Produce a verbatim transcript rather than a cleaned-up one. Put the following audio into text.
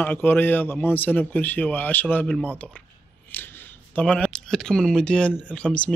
كورية، ضمان سنة بكل شيء وعشرة بالماطور. طبعا عندكم الموديل الخمسمية.